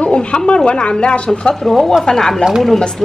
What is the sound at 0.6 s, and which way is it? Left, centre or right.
Speech, left.